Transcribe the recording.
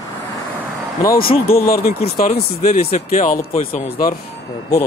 Мына ушул доллардын курстарын сиздер эсепке алып койсоңуздар болот.